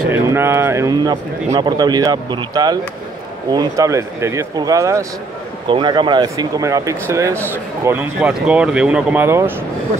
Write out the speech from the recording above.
En una portabilidad brutal, un tablet de 10 pulgadas con una cámara de 5 megapíxeles, con un quad-core de 1,2.